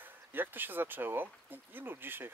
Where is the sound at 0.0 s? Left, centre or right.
Right.